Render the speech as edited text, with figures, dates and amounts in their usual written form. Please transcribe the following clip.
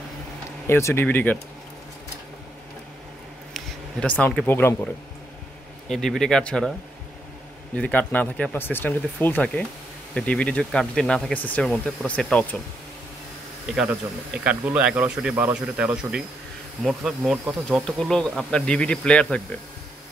এই হচ্ছে DVD card, যেটা সাউন্ডকে প্রোগ্রাম করে। এই ডিভিডি কার্ড ছাড়া যদি কার্ড না থাকে, আপনার সিস্টেম যদি ফুল থাকে, তো ডিভিডি কার্ড যদি না থাকে সিস্টেমের মধ্যে, পুরো সেটটা অচল এই কার্ডের জন্য। এই কার্ডগুলো 1100D, 1200D, 1300D, মোট কথা যতগুলো আপনার ডিভিডি প্লেয়ার থাকবে।